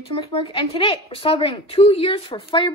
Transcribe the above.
And today we're celebrating 2 years for Fire.